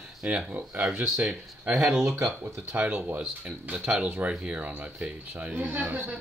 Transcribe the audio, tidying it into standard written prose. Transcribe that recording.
Yeah, well, I was just saying, I had to look up what the title was, and the title's right here on my page. So I didn't even notice it.